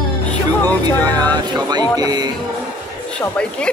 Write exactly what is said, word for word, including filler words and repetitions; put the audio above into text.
শুভ বিজয়া সবাইকে। সবাইকে।